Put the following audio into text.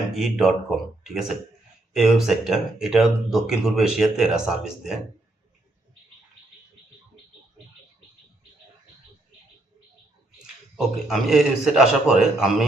me.com, ঠিক আছে? এই ওয়েবসাইটটা, এটা দক্ষিণ পূর্ব এশিয়াতে এরা সার্ভিস দেয়। ওকে, আমি এই ওয়েবসাইটে আসার পরে আমি